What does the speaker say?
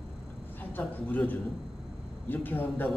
살짝 구부려주는, 이렇게 한다고.